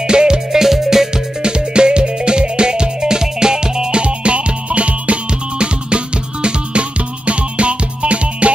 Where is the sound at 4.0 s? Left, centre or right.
Right.